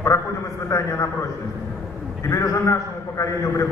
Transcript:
Проходим испытания на прочность. Теперь уже нашему поколению.